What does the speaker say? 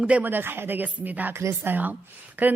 동대문을 가야 되겠습니다. 그랬어요.